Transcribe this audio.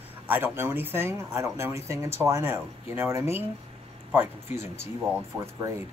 I don't know anything. I don't know anything until I know. You know what I mean? Probably confusing to you all in fourth grade.